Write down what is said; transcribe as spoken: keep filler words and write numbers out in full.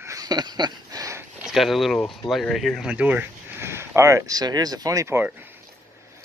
It's got a little light right here on the door. Alright, so here's the funny part.